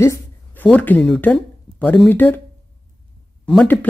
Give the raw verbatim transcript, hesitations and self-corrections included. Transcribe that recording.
This four kilonewton per meter multiplied.